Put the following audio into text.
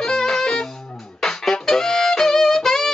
(no speech)